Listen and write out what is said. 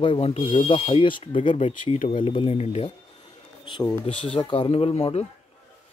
By 120, the highest bigger bed sheet available in India. So this is a Carnival model.